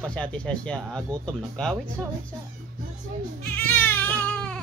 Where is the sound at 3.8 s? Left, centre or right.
Centre.